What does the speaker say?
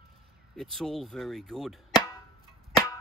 It's all very good.